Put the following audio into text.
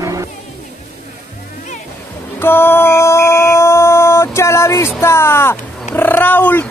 Coche a la vista, Raúl.